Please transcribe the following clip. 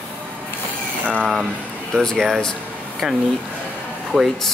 Those guys, kind of neat plates.